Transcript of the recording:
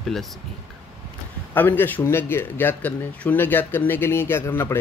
Plus 1। अब इनके शून्य ज्ञात करने, शून्य ज्ञात करने के लिए क्या करना पड़ेगा?